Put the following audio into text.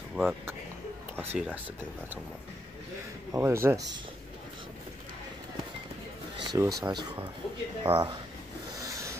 Look. I see, that's the thing I'm talking about. Oh, what is this? Suicide Squad. Ah.